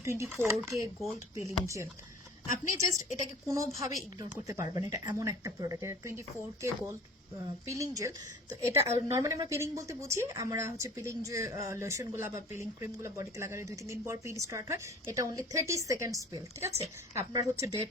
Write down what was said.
24K gold peeling gel. আপনি just এটাকে কোনোভাবে ইগনোর করতে পারবেন, এটা এমন একটা প্রোডাক্ট। এটা 24K gold peeling gel. তো এটা নর্মালি আমরা পিলিং বলতে বুঝি, আমরা হচ্ছে পিলিং যে লোশনগুলো বা পিলিং ক্রিমগুলো বডিতে লাগালে 2-3 দিন পর পিল স্টার্ট হয়। এটা অনলি 30 সেকেন্ডস পিল, ঠিক আছে? আপনার হচ্ছে ডেড।